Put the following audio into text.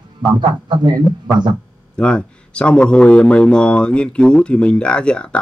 Bám cặn, tắc nghẽn và giảm. Rồi, sau một hồi mày mò nghiên cứu thì mình đã tạo.